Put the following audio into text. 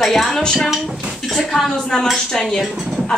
Zajano się i czekano z namaszczeniem, a